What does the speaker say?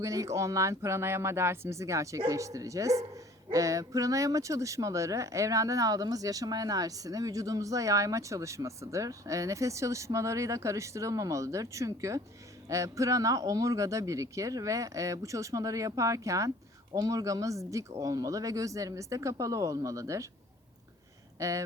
Bugün ilk online pranayama dersimizi gerçekleştireceğiz. Pranayama çalışmaları evrenden aldığımız yaşama enerjisini vücudumuza yayma çalışmasıdır. Nefes çalışmalarıyla karıştırılmamalıdır. Çünkü prana omurgada birikir ve bu çalışmaları yaparken omurgamız dik olmalı ve gözlerimiz de kapalı olmalıdır.